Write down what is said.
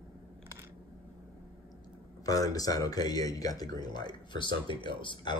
Finally decide, okay, yeah, you got the green light for something else. I